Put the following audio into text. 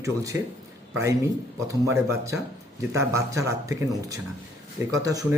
চলছে, প্রাইমি প্রথমবারে বাচ্চা, যে তার বাচ্চা রাত থেকে নড়ছে না। এই কথা শুনে।